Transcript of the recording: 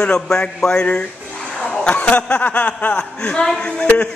Little backbiter.